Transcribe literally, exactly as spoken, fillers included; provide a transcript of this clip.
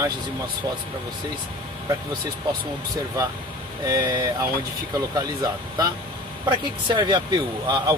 E umas fotos para vocês, para que vocês possam observar é, aonde fica localizado, tá? Para que que serve a A P U? A,